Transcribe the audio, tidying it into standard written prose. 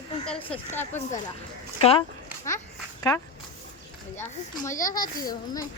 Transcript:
पण करा, सबस्क्राईब पण करा. का? हा. का? म्हणजे असंच मजासाठी हो.